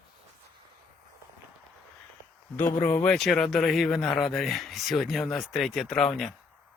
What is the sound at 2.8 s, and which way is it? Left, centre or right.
Speech, left.